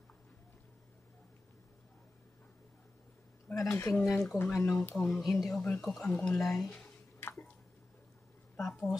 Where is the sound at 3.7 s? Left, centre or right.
Left.